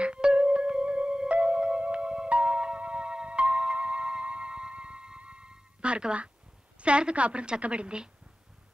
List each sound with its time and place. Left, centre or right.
0.0 s music: right
6.8 s a woman's voice: right